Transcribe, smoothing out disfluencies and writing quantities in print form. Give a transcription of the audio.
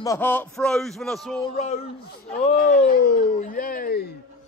My heart froze when I saw Rose. Oh, yay.